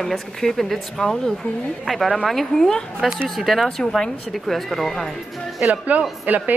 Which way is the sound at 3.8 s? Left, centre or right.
Centre.